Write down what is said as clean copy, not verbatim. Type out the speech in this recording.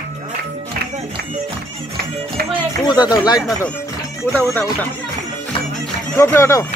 उता जाऊ, लाइटमा जाऊ, उता उता उता, टोपी हटाऊ।